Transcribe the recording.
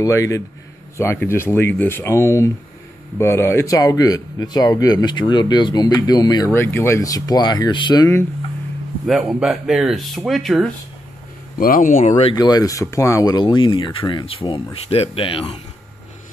Regulated, so I can just leave this on. But it's all good. It's all good. Mr. Real Deal's going to be doing me a regulated supply here soon. That one back there is switchers, but I want a regulated supply with a linear transformer. Step down.